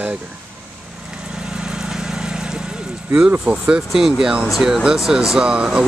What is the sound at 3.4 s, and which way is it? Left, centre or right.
Speech, centre.